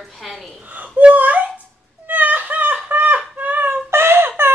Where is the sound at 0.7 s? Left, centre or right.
Right.